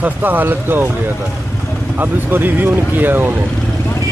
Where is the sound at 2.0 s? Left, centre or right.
Right.